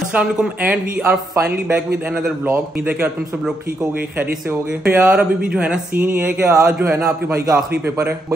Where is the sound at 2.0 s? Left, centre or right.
Centre.